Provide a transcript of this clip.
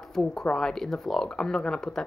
Full cried in the vlog. I'm not going to put that.